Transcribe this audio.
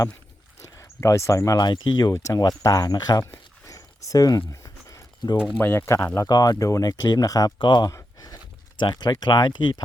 ดอยสอยมาลัยที่อยู่จังหวัดตากนะครับ ซึ่ง ดูบรรยากาศแล้วก็ดูในคลิปนะครับ ก็ จะคล้ายๆที่